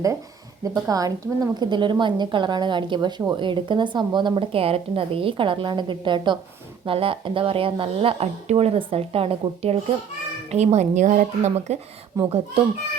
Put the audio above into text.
ഇതിപ്പോൾ കാണിക്കുമ്പോൾ നമുക്ക് ഇതിലൊരു മഞ്ഞ കളറാണ് കാണിക്കുക, പക്ഷേ എടുക്കുന്ന സംഭവം നമ്മുടെ ക്യാരറ്റിന്റെ അതേ കളറിലാണ് കിട്ടുക കേട്ടോ. നല്ല എന്താ പറയുക, നല്ല അടിപൊളി റിസൾട്ടാണ്. കുട്ടികൾക്ക് ഈ മഞ്ഞുകാലത്ത് നമുക്ക് മുഖത്തും.